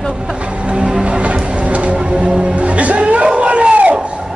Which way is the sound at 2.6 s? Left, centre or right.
Right.